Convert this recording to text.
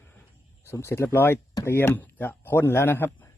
สมเสร็จเรียบร้อยเตรียมจะพ่นแล้วนะครับ